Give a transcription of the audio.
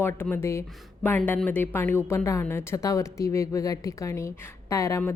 पॉटमध्ये, भांड्यांमध्ये पाणी ओपन राहणं, छतावरती वेगवेगळ्या ठिकाणी, टायरामध्ये.